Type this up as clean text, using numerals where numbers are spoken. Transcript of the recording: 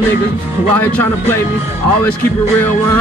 Niggas who out here trying to play me. I always keep it real.